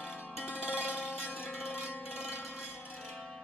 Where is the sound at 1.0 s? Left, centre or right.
Left.